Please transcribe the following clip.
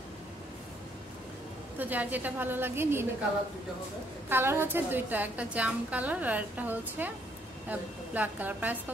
তো যার যেটা ভালো লাগে নিয়ে নেবেন। কালার দুইটা হবে। কালার হচ্ছে দুইটা, একটা জাম কালার আর একটা হচ্ছে black colour. Price.